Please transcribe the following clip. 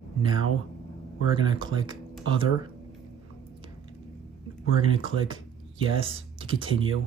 Now we're gonna click other. We're gonna click yes to continue.